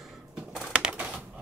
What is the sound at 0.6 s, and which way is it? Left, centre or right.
Crushing, centre.